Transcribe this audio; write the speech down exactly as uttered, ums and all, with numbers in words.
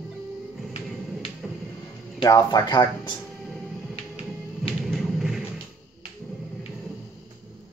Ja, verkackt.